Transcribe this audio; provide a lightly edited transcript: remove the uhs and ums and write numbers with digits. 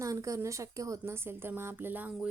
स्नान करणं शक्य होत नसेल तर मग आपल्याला आंघोळी.